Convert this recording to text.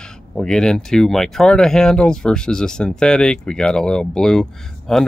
We'll get into micarta handles versus a synthetic. We got a little blue under.